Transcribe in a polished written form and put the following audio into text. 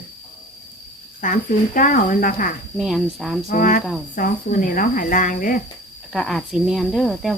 309มันบ่ค่ะ แม่น309 20นี่เราหายลางเด้ ก็อาจสิแม่นเด้อแต่